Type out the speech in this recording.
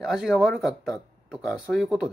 味が悪かったとかそういうこと。